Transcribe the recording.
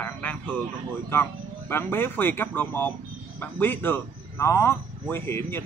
Bạn đang thừa còn 10 cân, bạn béo phì cấp độ 1, bạn biết được nó nguy hiểm như.